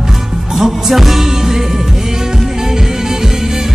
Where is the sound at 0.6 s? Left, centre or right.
Centre.